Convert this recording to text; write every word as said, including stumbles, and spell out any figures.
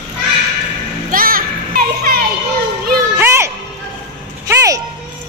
Hey, hey, you, you. Hey! Hey!